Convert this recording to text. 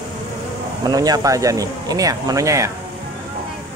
Menunya apa aja nih? Ini ya menunya ya?